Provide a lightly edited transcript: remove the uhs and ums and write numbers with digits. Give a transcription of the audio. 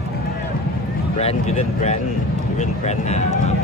แบรนด์ ยูเลียน แบรนด์ ยูเลียน แบรนด์